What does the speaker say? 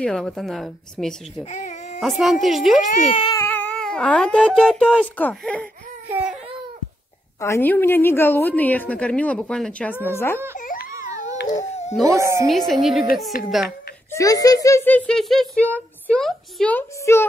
Вот она смесь ждет. Аслан, ты ждешь смесь? А, да, да, Тоська. Они у меня не голодные, я их накормила буквально час назад. Но смесь они любят всегда. Все, все, все, все, все, все, все, все, все, все.